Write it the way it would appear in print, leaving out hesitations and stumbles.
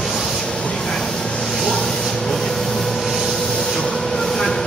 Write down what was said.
乗り換え5時50分直通快速。